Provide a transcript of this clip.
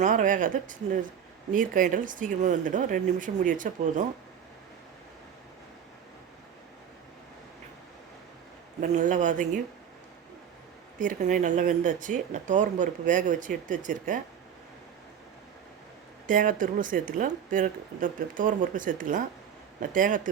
நேரம் வேகாது, சின்ன நீர் காயின்றால் சீக்கிரமாக வந்துடும். 2 நிமிஷம் மூடி வச்சா போதும். நல்லா வதங்கி பீர்க்கங்காய் நல்லா வெந்தாச்சு. நான் துவரம் பருப்பு வேக வச்சு எடுத்து வச்சுருக்கேன். தேங்காய் துருவலும் சேர்த்துக்கலாம், இந்த துவரம் பருப்பு சேர்த்துக்கலாம். நான் தேங்காய்.